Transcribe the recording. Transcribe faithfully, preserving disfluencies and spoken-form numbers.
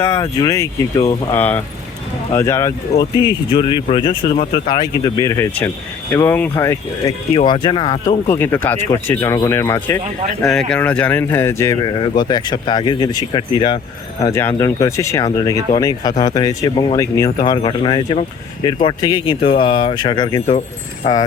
জুড়েই কিন্তু আহ, আহ, যারা অতি জরুরি প্রয়োজন শুধুমাত্র তারাই কিন্তু বের হয়েছেন এবং আহ, এক- একটি অজানা আতঙ্ক কিন্তু কাজ করছে জনগণের মাঝে। আহ, কেননা জানেন আহ, যে আহ, গত এক সপ্তাহ আগেও কিন্তু শিক্ষার্থীরা আহ, যে আন্দোলন করেছে, সেই আন্দোলনে কিন্তু অনেক হতাহত হয়েছে এবং অনেক নিহত হওয়ার ঘটনা হয়েছে এবং এরপর থেকেই কিন্তু আহ, সরকার কিন্তু আহ,